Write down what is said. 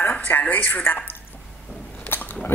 O sea, lo he disfrutado.